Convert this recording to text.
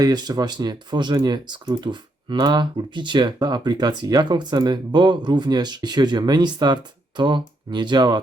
Jeszcze właśnie tworzenie skrótów na pulpicie, na aplikacji, jaką chcemy, bo również jeśli chodzi o menu start, to nie działa.